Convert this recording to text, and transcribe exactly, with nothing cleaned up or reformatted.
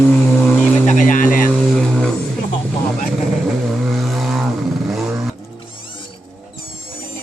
ขี่เหมือนจักรยานเลยอะ หมอบหมอบอะ